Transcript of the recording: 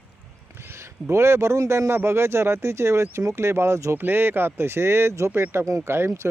डोळे भरून त्यांना बघायचं. रात्रीच्या वेळेस चिमुकले बाळ झोपले का तसेच झोपेत टाकून कायमचं.